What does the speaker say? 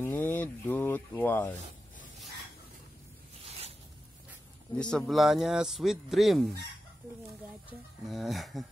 Ini Dudwai. Di sebelahnya Sweet Dream. Telinga gajah. Nah.